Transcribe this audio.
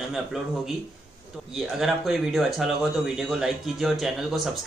में अपलोड होगी। तो ये अगर आपको ये वीडियो अच्छा लगा तो वीडियो को लाइक कीजिए और चैनल को सब्सक्राइब।